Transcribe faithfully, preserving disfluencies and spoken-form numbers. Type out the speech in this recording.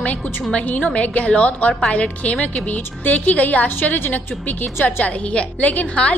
में कुछ महीनों में गहलोत और पायलट खेमे के बीच देखी गई आश्चर्यजनक चुप्पी की चर्चा रही है, लेकिन हाल।